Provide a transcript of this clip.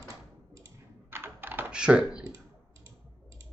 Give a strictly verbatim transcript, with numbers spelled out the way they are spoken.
Şöyle.